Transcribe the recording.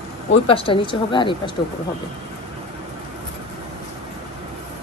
ওই পাশটা নিচে হবে আর এই পাশটা উপর হবে।